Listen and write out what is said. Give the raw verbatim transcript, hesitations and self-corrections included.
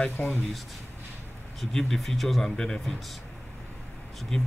Icon list to give the features and benefits. To give.